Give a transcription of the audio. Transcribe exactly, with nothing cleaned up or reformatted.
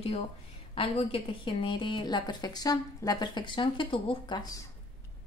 Algo que te genere la perfección, la perfección que tú buscas.